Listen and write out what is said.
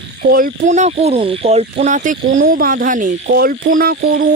কল্পনা করুন, কল্পনাতে কোনো বাধা নেই। কল্পনা করুন।